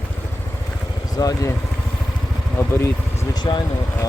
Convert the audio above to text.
Ззаді габарит звичайний, а